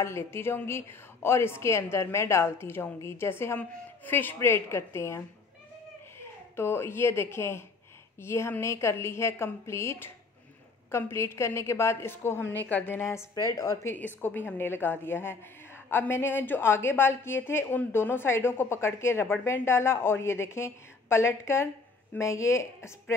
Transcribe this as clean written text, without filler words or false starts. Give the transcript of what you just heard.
लेती जाऊंगी और इसके अंदर मैं डालती जाऊंगी, जैसे हम फ़िश ब्रेड करते हैं। तो ये देखें, ये हमने कर ली है कंप्लीट। कंप्लीट करने के बाद इसको हमने कर देना है स्प्रेड और फिर इसको भी हमने लगा दिया है। अब मैंने जो आगे बाल किए थे उन दोनों साइडों को पकड़ के रबड़ बैंड डाला और ये देखें पलट कर मैं ये स्प्रेड।